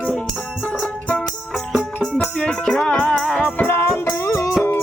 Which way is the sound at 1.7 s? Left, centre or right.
Centre.